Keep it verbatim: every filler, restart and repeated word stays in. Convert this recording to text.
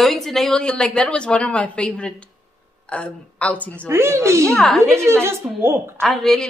Going to Naval Hill, like that was one of my favorite um outings. Really? You Yeah, I really like, just walked. I really.